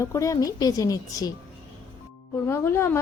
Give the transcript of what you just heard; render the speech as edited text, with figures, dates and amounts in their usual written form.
করে আমি ভেজে নিচ্ছি। খুরমাগুলো আমার।